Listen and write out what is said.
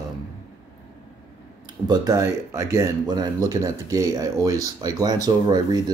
But again, when I'm looking at the gate, I glance over, I read